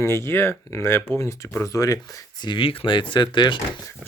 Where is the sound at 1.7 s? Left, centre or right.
Left.